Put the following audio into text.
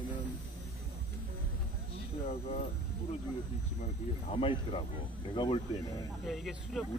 치아가 부러진 것도 있지만 그게 남아있더라고. 내가 볼 때는. 예, 이게 수렵.